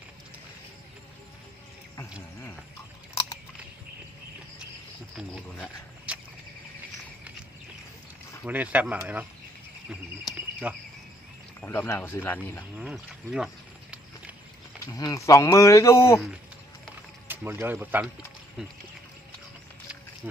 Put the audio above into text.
อื้อหือ โอ้โห ดูนะ วันนี้แซ่บมากเลยเนาะ อื้อหือ เนาะ รอบหน้าก็ซื้อร้านนี้นะ นี่เนาะ อื้อหือ สองมือเลยดู หมดเยอะหมดตัน